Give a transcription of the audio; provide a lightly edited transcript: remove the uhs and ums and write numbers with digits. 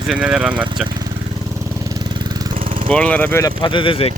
Bize neler anlatacak. Bu aralara böyle patates.